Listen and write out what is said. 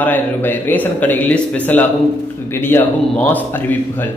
6000 ரூபாய். ரேஷன் கடைகளில் ஸ்பெஷலாகவும் ரெடியாகும் மாஸ் அறிவிப்புகள்.